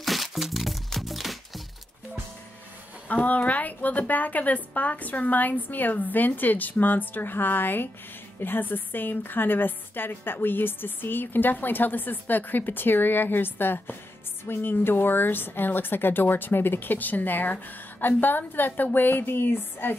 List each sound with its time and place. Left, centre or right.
0.0 s music: centre
3.1 s a woman's voice: left
18.7 s a woman's voice: left
18.9 s a woman's voice: left